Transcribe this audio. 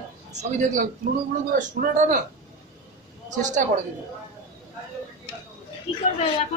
সবই দেখলাম, তুলনামূলকভাবে সোনাটা না চেষ্টা করে কিন্তু। কি করবে এখন?